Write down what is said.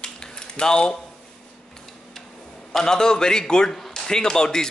Now, another very good thing about these